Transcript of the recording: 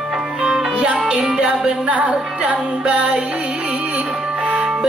Yang indah, benar dan baik.